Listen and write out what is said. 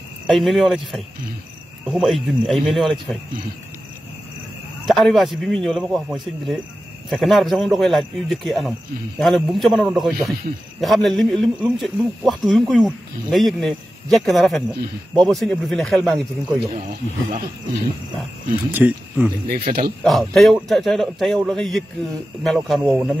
Ay millions la ci fay. Waxuma ay junni, ay millions la ci fay. Te arrivage bi muy ñëw, la ma ko wax mooy sëñ bi de, fekk naar bi sax moom da koy laaj yu jëkkee anam. Nga xam ne bu mu ca mën a doon da koy joxe. Nga xam ne li lu mu ci waxtu yu mu koy wut, nga yëg ne jekk na, rafet na. Booba sëñ Abdou fi ne xel maa ngi ci ki nga koy jox. Waaw. Ci day fetal. Waaw, te yow da ngay yëg melokaan woowu na.